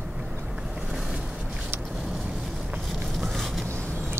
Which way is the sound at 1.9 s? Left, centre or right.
Centre.